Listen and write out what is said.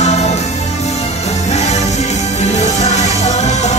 Magic feels like home.